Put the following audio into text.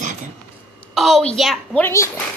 Oh, yeah. What do you mean?